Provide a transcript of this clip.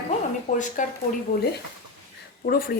দেখো আমি পরিষ্কার করি বলে পুরো ফ্রিজ।